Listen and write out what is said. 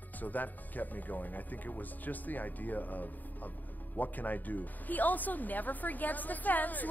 So that kept me going. I think it was just the idea of what can I do? He also never forgets the fans.